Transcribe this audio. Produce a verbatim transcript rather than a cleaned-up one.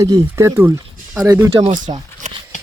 কি তেঁতুল, আর এই দুইটা মশলা।